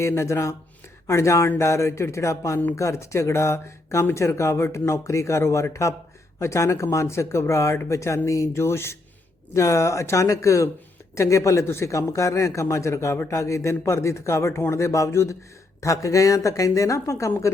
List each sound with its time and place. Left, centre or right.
0.0 s a man's voice: left